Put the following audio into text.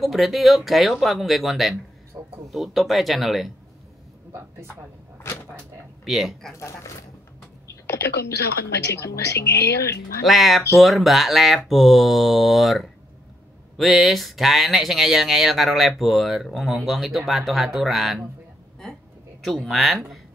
Berarti yo gawe apa aku gawe konten? Sogo. Tutup aja channelnya. Numpak bis paling, Pak. Numpak NTR. Piye? Kan tak. Tapi kalau misalkan majikan masih ngeyel gimana? Labour, Mbak, labour. Wis, gak enek sing ngeyel-ngeyel karo labour. Wong Hongkong itu patuh aturan. Cuman.